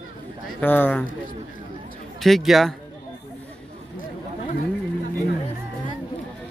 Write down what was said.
ᱴᱷᱤᱠ ᱜᱮᱭᱟ᱾